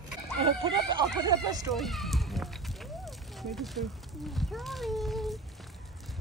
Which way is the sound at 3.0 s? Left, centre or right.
Centre.